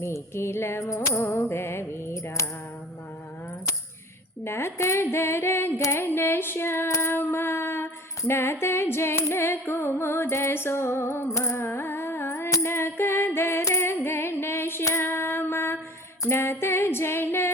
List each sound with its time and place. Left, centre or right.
0.0 s singing: left
2.2 s music: left
4.4 s singing: left
6.1 s female singing: left
6.8 s music: left
7.1 s a sound: left
8.3 s singing: left
11.3 s music: left
11.5 s music: left
12.6 s female singing: left
13.7 s a sound: left
14.9 s female singing: left